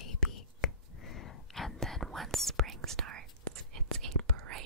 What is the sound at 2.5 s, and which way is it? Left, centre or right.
Whispering, right.